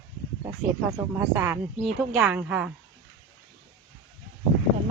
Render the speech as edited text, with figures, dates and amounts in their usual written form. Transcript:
เกษตรผสมผสานมีทุกอย่างค่ะ ส่วน